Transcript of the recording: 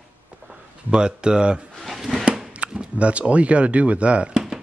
But that's all you got to do with that.